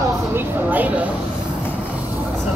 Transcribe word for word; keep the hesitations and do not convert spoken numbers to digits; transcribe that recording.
Want some meat for later.